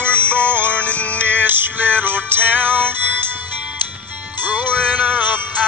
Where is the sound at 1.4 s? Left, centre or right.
Right.